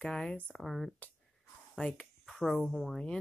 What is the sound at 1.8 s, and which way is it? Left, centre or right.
Speech, left.